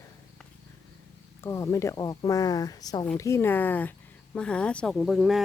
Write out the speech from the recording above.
ก็ไม่ได้ออกมาส่องที่นา มาหาส่องเบิงนา